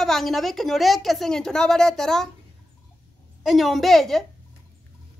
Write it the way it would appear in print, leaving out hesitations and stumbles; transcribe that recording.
Abang'ina b'ekenyoro eke ase eng'encho nabaretera enyomba eye.